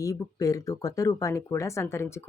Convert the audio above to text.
ఈ-బుక్ పేరుతో కొత్త రూపాన్ని కూడా సంతరించుకుంది.